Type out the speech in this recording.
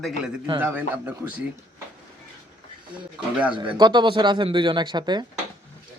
দেখলে যেদিন যাবেন আপনি খুশি, কবে আসবেন? কত বছর আছেন দুইজন একসাথে?